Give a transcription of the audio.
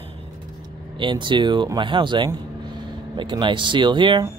Into my housing. Make a nice seal here.